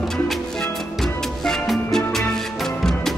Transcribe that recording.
(no speech)